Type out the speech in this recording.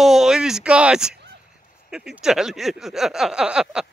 Oo, İbiş kaç. Gəlir.